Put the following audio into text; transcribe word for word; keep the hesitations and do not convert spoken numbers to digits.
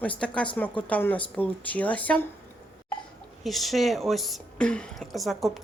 Ось така смакота у нас вийшла. І ще ось закопчена.